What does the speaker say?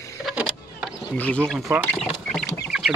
Donc je vous ouvre une fois.